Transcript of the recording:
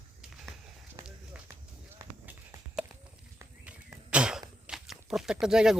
প্রত্যেকটা জায়গা।